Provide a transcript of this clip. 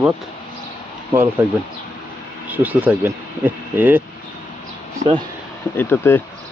ভালো থাকবেন, সুস্থ থাকবেন। এটাতে।